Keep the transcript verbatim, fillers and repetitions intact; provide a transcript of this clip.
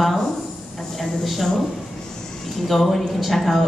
Well, at the end of the show, you can go and you can check out.